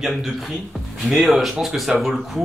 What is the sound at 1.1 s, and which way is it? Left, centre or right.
Speech, centre.